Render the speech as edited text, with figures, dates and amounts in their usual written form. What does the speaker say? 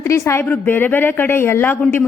ಸಾಹೇಬ್ರು ಬೇರೆ ಬೇರೆ ಕಡೆ ಎಲ್ಲಾ ಗುಂಡಿ.